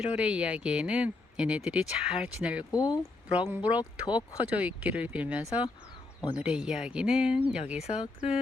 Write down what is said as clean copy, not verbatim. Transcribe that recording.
7월의 이야기에는 얘네들이 잘 지내고 무럭무럭 더 커져 있기를 빌면서 오늘의 이야기는 여기서 끝.